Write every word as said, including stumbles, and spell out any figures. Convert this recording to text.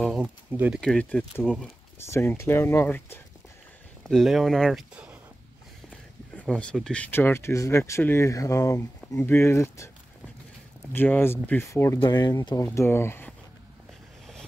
Uh, dedicated to Saint Leonard. Leonard. Uh, so this church is actually um, built just before the end of the